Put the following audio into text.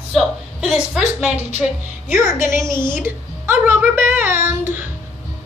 So, for this first magic trick, you're gonna need a rubber band.